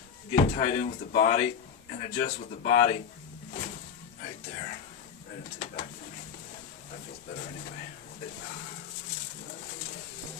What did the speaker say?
Get tight in with the body and adjust with the body. Right there. Right into the back for me. That feels better anyway.